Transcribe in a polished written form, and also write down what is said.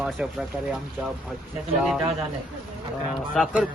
अशा प्रकारे आमच्या भाचीच्या साखर.